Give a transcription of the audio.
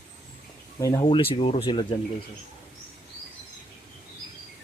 May nahuli siguro sila dyan, guys. Oh.